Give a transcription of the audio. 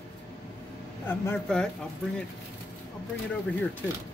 As a matter of fact, I'll bring it over here too.